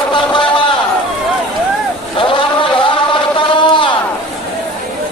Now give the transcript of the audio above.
ಬರ್ತಾರಪ್ಪ.